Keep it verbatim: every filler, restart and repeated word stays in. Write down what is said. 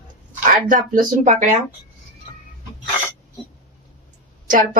आठ दहा लसूण पाकळ्या, चार.